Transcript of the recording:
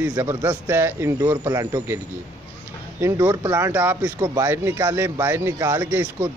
ज़बरदस्त है इंडोर प्लांटों के लिए। इंडोर प्लांट आप इसको बाहर निकालें, बाहर निकाल के इसको।